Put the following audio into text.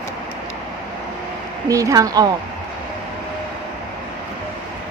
มีทางออก